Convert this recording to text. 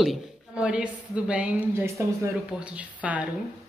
Amores, tudo bem? Já estamos no aeroporto de Faro.